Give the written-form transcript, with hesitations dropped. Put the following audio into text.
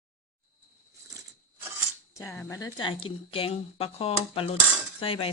จ้า มาเด้อจ้า กินแกงปลาค่อปลาลดใส่ใบ